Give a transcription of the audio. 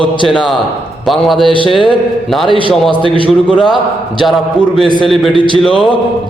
হচ্ছে না। বাংলাদেশের নারী সমাজ থেকে শুরু করা যারা পূর্বে সেলিব্রিটি ছিল।